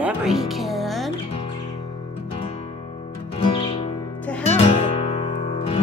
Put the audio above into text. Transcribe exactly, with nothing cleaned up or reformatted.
Whatever he can to help.